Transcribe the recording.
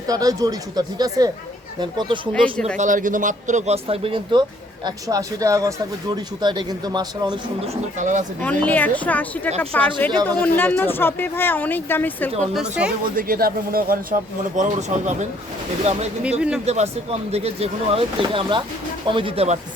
সুতাটাই জড়ি সুতা, ঠিক আছে? দেন কত সুন্দর সুন্দর কালার, কিন্তু মাত্র গজ থাকবে কিন্তু 180 টাকা গজ থাকবে জড়ি সুতা। এটা কিন্তু মার্শাল অনেক সুন্দর সুন্দর কালার আছে, design only আছে। 180 টাকা পার। এটা তো 180 টাকা গজে পেয়ে যাচ্ছেন আপনারা। অন্যান্য শপে ভাই অনেক দামে সেল এটা অন্যান্য করতেছে। শপে বলতে কি, এটা আপনি মনে করেন সব মানে বড় বড় শপে পাবেন। এগুলো আমরা কিন্তু কিনতে পারছি কম দেখে, যে কোনো ভাবে থেকে আমরা কমে দিতে পারছি।